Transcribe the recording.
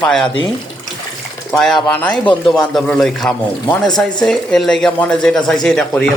পায়া দিই, পায়া বানাই বন্ধু বান্ধব লই খামো। মনে চাইছে এর লাইগা, মনে যেটা চাইছে এটা করিয়ে।